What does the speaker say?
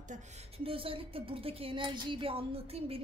Şimdi özellikle buradaki enerjiyi bir anlatayım. Benim